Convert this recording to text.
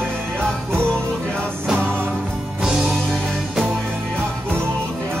Ja kulkea saan. Kuljen, kuljen ja kulkea.